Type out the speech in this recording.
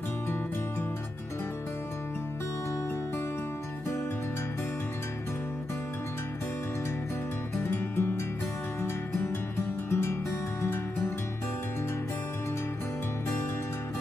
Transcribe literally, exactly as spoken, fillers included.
(no speech)